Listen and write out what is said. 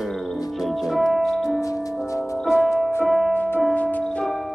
JJ.